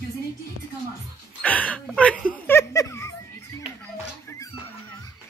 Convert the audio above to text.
Gözenekleri tıkamaz.